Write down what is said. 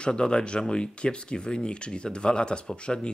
Muszę dodać, że mój kiepski wynik, czyli te 2 lata z poprzednich.